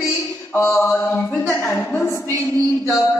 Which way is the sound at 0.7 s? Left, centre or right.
Left.